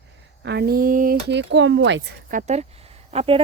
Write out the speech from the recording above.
आणि हे कोंब वाईज का तर आपल्याला.